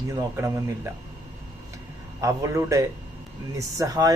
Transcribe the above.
നോക്കണമെന്നില്ല. അവളുടെ നിസ്സഹായ.